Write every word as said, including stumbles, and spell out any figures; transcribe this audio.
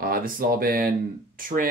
Uh, this has all been trimmed.